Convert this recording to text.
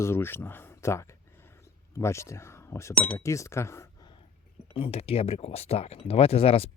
Зручно. Так. Бачите, ось така кістка. Такий абрикос. Так, давайте зараз.